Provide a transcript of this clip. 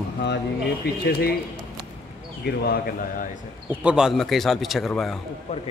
हाँ जी, ये पीछे से ही गिरवा के लाया इसे। ऊपर बाद में कई साल पीछे करवाया। ऊपर।